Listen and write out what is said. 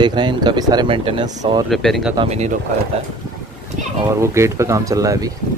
देख रहे हैं इनका भी सारे मेंटेनेंस और रिपेयरिंग का काम इन्हीं लोग का रहता है। और वो गेट पर काम चल रहा है अभी।